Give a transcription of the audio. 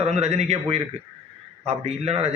வந்து ரஜினிக்கே போயிருக்கு. அப்படி இல்லைன்னா.